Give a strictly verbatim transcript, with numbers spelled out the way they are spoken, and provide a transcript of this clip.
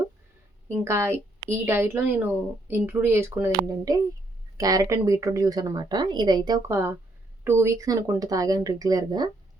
ఇంకా ఈ డైట్లో నేను ఇంక్లూడ్ చేసుకున్నది ఏంటంటే carrot and beetroot juice అనమాట. ఇదైతే ఒక టూ వీక్స్ అనుకుంటా తాగాను రెగ్యులర్గా.